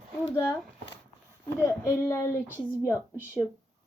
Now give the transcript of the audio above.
Burada yine ellerle çizim yapmışım.